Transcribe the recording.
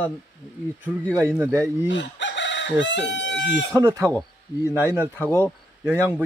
이 줄기가 있는데 이 선을 타고 이 라인을 타고 영양분.